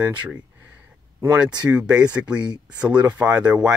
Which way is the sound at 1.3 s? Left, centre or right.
Centre.